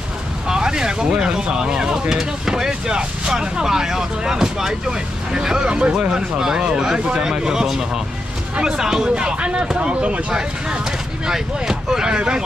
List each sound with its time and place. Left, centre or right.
0.5 s speech: centre
11.2 s speech: centre